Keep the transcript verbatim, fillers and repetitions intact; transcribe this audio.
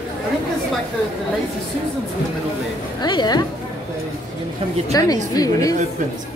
I think there's like the, the Lazy Susans in the middle there. Oh yeah. You're gonna come get Chinese food when it opens.